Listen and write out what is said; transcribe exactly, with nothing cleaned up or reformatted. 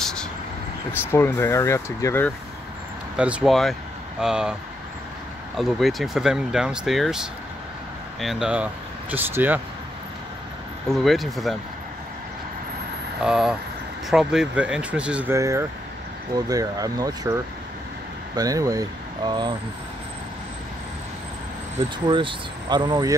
Exploring the area together. That is why uh, I'll be waiting for them downstairs, and uh, just yeah, I'll be waiting for them. Uh, probably the entrance is there or there, I'm not sure. But anyway, um, the tourists, I don't know yet.